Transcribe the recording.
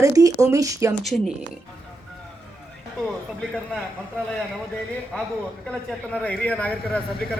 ವರದಿ ಉಮೇಶ್ ಯಂಚನಿ. ಮತ್ತು ಸಬಲೀಕರಣ ಮಂತ್ರಾಲಯ, ನವದೆಹಲಿ ಹಾಗೂ ವಿಕಲಚೇತನರ ಹಿರಿಯ ನಾಗರಿಕರ ಸಬಲೀಕರಣ.